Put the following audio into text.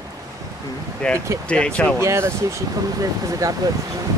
Yeah, DHL ones. Yeah, that's who she comes with because her dad works for them.